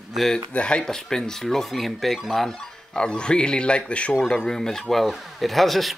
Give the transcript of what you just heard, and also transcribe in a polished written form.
The Hyperspin's lovely and big, man. I really like the shoulder room as well. It has a